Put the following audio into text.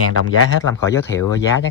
Ngàn đồng giá hết, Lâm khỏi giới thiệu giá.